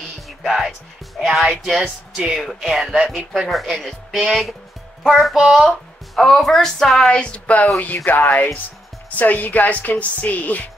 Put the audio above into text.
You guys. And I just do. And let me put her in this big purple oversized bow, you guys, so you guys can see.